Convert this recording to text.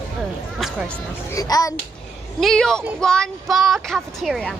Ugh, that's gross now. New York 1 bar cafeteria.